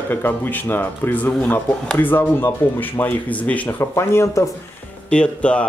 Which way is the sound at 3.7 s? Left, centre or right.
Left.